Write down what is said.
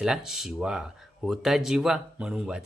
शिवा, होता जीवा म्हणून.